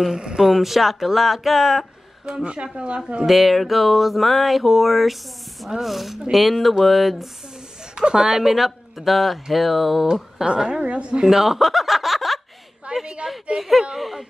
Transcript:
Boom shakalaka. Boom shakalaka. There goes my horse. Whoa. In the woods, climbing up the hill. Is that a real song? No. Climbing up the hill.